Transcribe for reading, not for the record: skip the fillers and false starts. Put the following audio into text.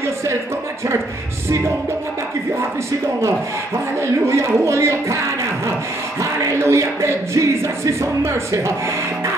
Yourself, come to church. Sit down, down and back if you have to sit down. Hallelujah. Hold your corner. Hallelujah. Beg Jesus for some mercy.